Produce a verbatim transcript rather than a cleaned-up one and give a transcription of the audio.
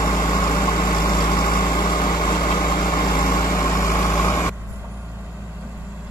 (no speech)